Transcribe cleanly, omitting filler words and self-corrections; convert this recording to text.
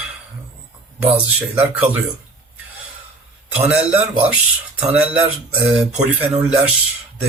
Bazı şeyler kalıyor. Taneller var. Taneller, polifenoller de.